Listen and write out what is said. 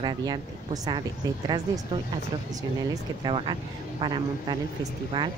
Radiante. Pues detrás de esto hay profesionales que trabajan para montar el festival.